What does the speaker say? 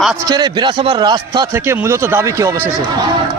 আজকের এই বিরাসভার রাস্তা থেকে মূলত দাবি কি অবশেষে?